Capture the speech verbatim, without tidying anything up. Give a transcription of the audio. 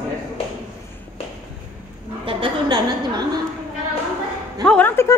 Tante Sundana di mana? Oh, urang ti.